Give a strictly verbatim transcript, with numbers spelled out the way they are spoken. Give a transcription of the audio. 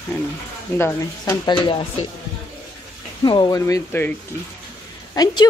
Ano, ang dami. Santalyasi. Kawawa naman yung turkey. Ang.